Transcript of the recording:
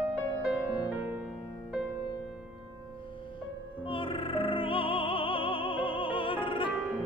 Horror.